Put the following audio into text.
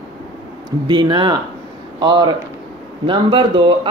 बिना। और नंबर 2।